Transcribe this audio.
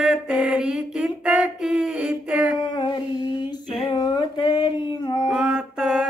तेरी किते की त्यारी सो तेरी माता।